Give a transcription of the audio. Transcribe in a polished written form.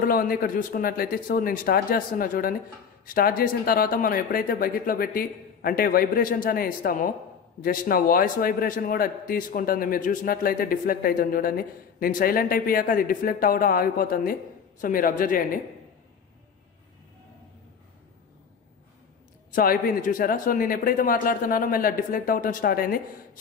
లో ఉంది ఇక్కడ చూసుకున్నట్లయితే. సో నేను స్టార్ట్ చేస్తున్నా చూడండి. స్టార్ట్ చేసిన తర్వాత మనం ఎప్పుడైతే బకెట్లో పెట్టి అంటే వైబ్రేషన్స్ అనేవి ఇస్తామో, జస్ట్ నా వాయిస్ వైబ్రేషన్ కూడా తీసుకుంటుంది. మీరు చూసినట్లయితే డిఫ్లెక్ట్ అవుతుంది చూడండి. నేను సైలెంట్ అయిపోయాక అది డిఫ్లెక్ట్ అవ్వడం ఆగిపోతుంది. సో మీరు అబ్జర్వ్ చేయండి. సో అయిపోయింది చూసారా. సో నేను ఎప్పుడైతే మాట్లాడుతున్నానో మళ్ళీ డిఫ్లెక్ట్ అవ్వడం స్టార్ట్ అయింది.